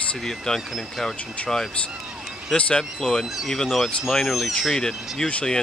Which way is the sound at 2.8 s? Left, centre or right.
Centre.